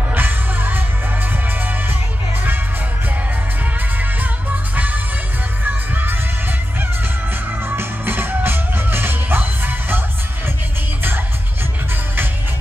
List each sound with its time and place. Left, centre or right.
0.1 s music: right
4.0 s music: right
7.6 s music: right